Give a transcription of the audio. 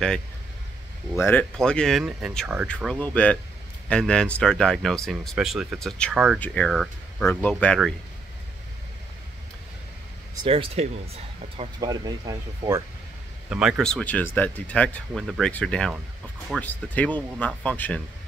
Okay, let it plug in and charge for a little bit, and then start diagnosing, especially if it's a charge error or low battery. Stairs tables, I've talked about it many times before. The microswitches that detect when the brakes are down. Of course, the table will not function.